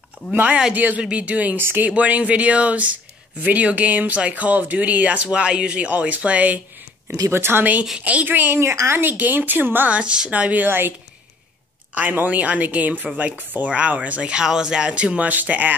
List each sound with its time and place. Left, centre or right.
0.3 s speech: right
7.2 s a woman's voice: right
8.0 s speech: right
8.3 s a woman's voice: right
8.5 s a woman's voice: right
9.2 s speech: right
9.8 s speech: right
10.3 s speech: right
11.9 s speech: right